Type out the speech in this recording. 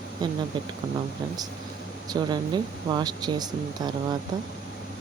ఎండబెట్టుకున్నాం friends. చూడండి, wash చేసిన తర్వాత.